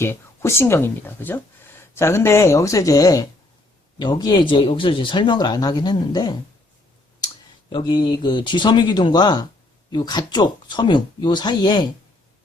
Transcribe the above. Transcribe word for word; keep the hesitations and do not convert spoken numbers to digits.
이게 호신경입니다. 그죠? 자, 근데 여기서 이제 여기에 이제 여기서 이제 설명을 안 하긴 했는데 여기 그 뒤섬유 기둥과 요 가쪽 섬유 요 사이에.